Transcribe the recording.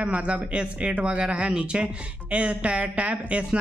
मतलब S8 वगैरह है नीचे, टैब S9।